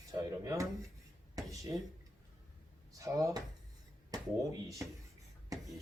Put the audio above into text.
자, 이러면 20, 4, 5, 20.